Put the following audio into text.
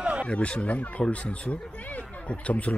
예비신랑 폴 선수 꼭 점수를.